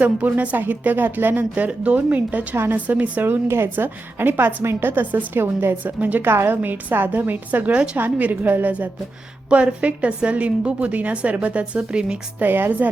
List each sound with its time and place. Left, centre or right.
0.0 s a woman's voice: right
12.4 s a woman's voice: right